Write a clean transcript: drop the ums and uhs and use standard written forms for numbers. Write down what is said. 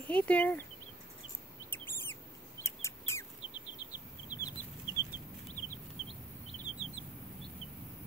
Hey there.